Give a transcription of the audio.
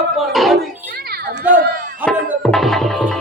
அதுதான் ஆனந்தம்.